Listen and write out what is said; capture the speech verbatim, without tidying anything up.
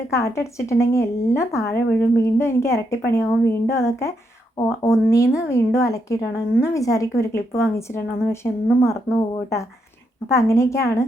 കാറ്റടിച്ചിട്ടുണ്ടെങ്കിൽ എല്ലാം താഴെ വീഴും. വീണ്ടും എനിക്ക് ഇരട്ടിപ്പണിയാവും. വീണ്ടും അതൊക്കെ ഒന്നീന്ന് വീണ്ടും അലക്കിയിടണം എന്നും വിചാരിക്കും ഒരു ക്ലിപ്പ് വാങ്ങിച്ചിടണമെന്ന്, പക്ഷെ എന്നും മറന്നു പോകും കേട്ടോ. അപ്പോൾ അങ്ങനെയൊക്കെയാണ്.